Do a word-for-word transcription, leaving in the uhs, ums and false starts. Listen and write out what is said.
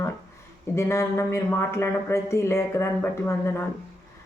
ఈ దినాన్న మీరు మాట్లాడిన ప్రతి లేఖనాన్ని బట్టి వందనాలు.